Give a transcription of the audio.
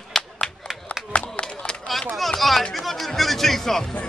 All right, we're gonna do the Billie Jean song.